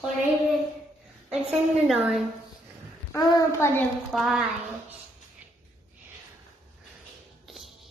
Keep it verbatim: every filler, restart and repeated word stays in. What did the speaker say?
I turn it on. I'm gonna put it twice.